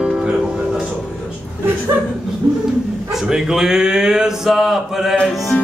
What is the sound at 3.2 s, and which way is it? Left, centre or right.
Mantra, centre.